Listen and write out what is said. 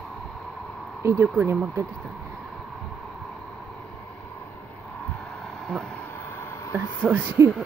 威力に負けてたね。あ、脱走しよう。